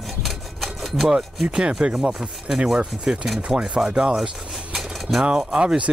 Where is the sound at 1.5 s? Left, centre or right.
Centre.